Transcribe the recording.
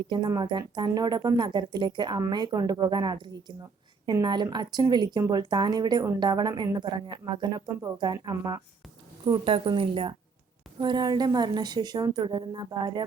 മകൻ തന്നോടൊപ്പം നഗരത്തിലേക്ക് അമ്മയെ കൊണ്ടുപോകാൻ ആഗ്രഹിക്കുന്നു. എന്നാലും അച്ഛൻ വിളിക്കുമ്പോൾ താനിവിടെ ഉണ്ടാവണം എന്ന് പറഞ്ഞ് മകനൊപ്പം പോകാൻ അമ്മ കൂട്ടാക്കുന്നില്ല. ഒരാളുടെ മരണശേഷവും തുടരുന്ന ഭാര്യാ.